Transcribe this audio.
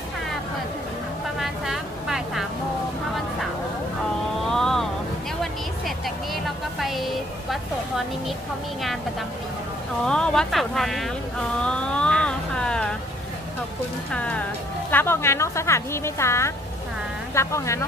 ค่ะเปิดถึงประมาณสักบ่าย3 โมงถ้าวันเสาร์ อ๋อ เนี่ยวันนี้เสร็จจากนี้เราก็ไปวัดโสธรนิมิตรเขามีงานประจำปี อ๋อ วัดโสธรนิมิตรอ๋อ ค่ะ ขอบคุณค่ะ รับออกงานนอกสถานที่ไหมจ๊ะ ค่ะ รับออกงานนอก